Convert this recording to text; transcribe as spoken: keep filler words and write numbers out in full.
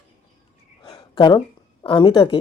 কারণ আমি তাকে।